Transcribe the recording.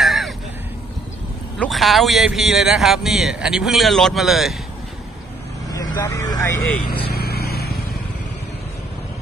ลูกค้า VIP เลยนะครับ นี่ อันนี้เพิ่งเลื่อนรถมาเลย BMW i8.